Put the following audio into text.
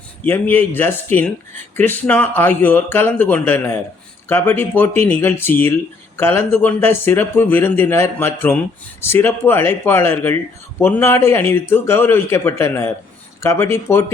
MA Justin, Krishna ஆகியோர் கலந்து கொண்டனர். கபடி போட்டி நிகழ்ச்சியில் கலந்து கொண்ட சிறப்பு விருந்தினர் மற்றும் சிறப்பு அழைப்பாளர்கள் பொன்னாடை அணிவித்து கௌரவிக்கப்பட்டனர். கபடி போட்டி.